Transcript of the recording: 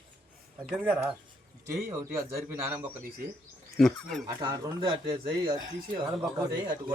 పద్దెనిమిది గారా? ఇటు ఒకటి అది జరిపి నానమ్మ బొక్క తీసి అటు ఆ రెండు అటు జై అది తీసి ఒకటి అటు.